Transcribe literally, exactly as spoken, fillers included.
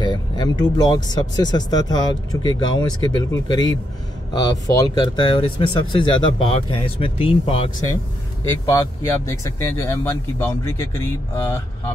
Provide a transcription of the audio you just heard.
है। M to block सबसे सस्ता था, चूँकि गांव इसके बिल्कुल करीब फॉल करता है और इसमें सबसे ज़्यादा पार्क हैं। इसमें तीन पार्क्स हैं। एक पार्क की आप देख सकते हैं जो एम वन की बाउंड्री के करीब। आप।